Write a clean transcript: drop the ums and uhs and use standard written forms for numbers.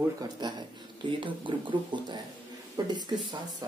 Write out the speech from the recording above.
करता है। तो ये तो ग्रुप ग्रुप होता है, बट इसके साथ साथ।